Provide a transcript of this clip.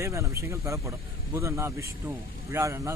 தேவையான விஷயங்கள் பெறப்படும். புதன்னா விஷ்ணு, வியாழன்னா